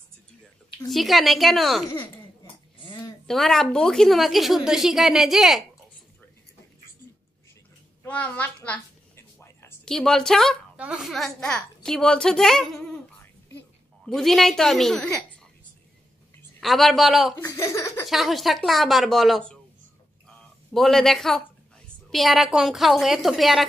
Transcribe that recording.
শিখায় নাই কেন? তোমার আব্বু কি তোমাকে শুদ্ধ শিখায় নাই যে? তোমার মাথা। কি বলছো? তোমার মাথা। কি বলছো যে? বুঝি নাই তো আমি। আবার বলো, সাহস থাকলে আবার বলো, বলে দেখাও। পেয়ারা কম খাও, এত পেয়ারা।